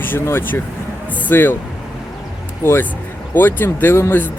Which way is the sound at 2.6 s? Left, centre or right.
Left.